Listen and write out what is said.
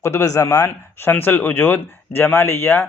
குதுபு Zaman, Shamsul உஜூத், Jamalia.